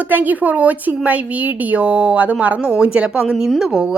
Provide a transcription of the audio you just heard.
Thank you for watching my video. അത് മറന്നു പോകും, ചിലപ്പോൾ അങ്ങ് നിന്ന് പോകും.